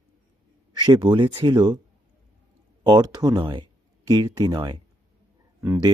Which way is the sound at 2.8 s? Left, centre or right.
Centre.